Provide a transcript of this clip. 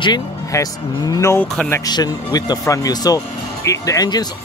Engine has no connection with the front wheel, so the engine's